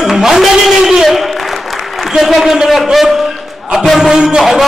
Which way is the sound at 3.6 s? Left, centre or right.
Centre.